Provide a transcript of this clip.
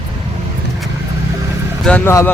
मित्रांनो, हा.